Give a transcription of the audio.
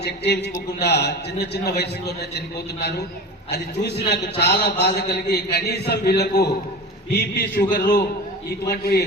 Check చేయించుకోకుండా చిన్న చిన్న వయసులోనే చనిపోతున్నారు. అది చూసి నాకు చాలా బాధ కలిగి కనీసం వీళ్లకు బీపీ, షుగర్ ఇటువంటివి.